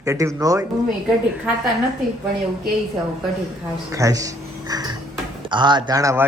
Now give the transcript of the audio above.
કઢી ન હોય. મમ્મી કઢી ખાતા નથી, પણ એવું કે છે હું કઢી ખાશ. ખાઈશ. હા, ધાણા.